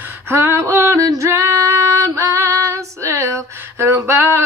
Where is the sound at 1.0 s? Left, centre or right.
Right.